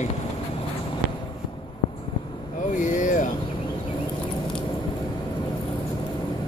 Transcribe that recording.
Oh yeah.